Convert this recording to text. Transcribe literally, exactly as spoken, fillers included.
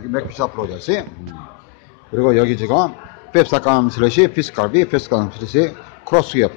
맥피사 프로젝트. 음. 그리고 여기 지금 fabs 닷컴 슬래시 피스칼비 피스칼 슬래시 크로스웨어.